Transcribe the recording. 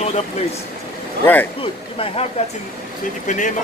Other place. Right. Good. You might have that in Ipanema.